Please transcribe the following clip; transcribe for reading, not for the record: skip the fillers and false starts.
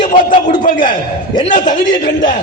பார்த்தா கொடுப்பாங்க. என்ன தகுதியை கண்ட?